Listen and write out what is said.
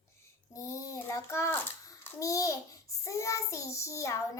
นี่แล้วก็มีเสื้อสีเขียว